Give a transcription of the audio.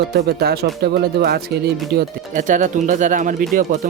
করতে হবে তা সবটা বলে দেবো আজকের এই ভিডিওতে। এছাড়া তোমরা যারা আমার ভিডিও প্রথম